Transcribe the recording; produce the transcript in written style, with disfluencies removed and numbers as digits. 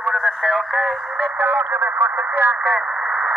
Pure per te, ok? Mi metti all'occhio per cortesia anche.